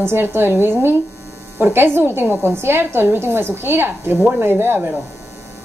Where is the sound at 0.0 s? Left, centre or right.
Right.